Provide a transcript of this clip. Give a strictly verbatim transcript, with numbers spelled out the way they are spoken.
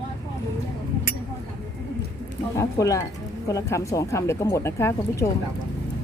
นะคะคนละคนละคำสองคำเดี๋ยวก็หมดนะคะคุณผู้ชม